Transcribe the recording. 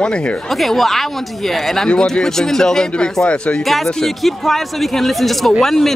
Want to hear. Okay, well, I want to hear, and I'm going to put you in the tell them to be quiet so you can listen. Guys, can you keep quiet so we can listen just for 1 minute?